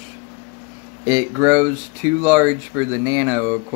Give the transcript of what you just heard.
It grows too large for the nano.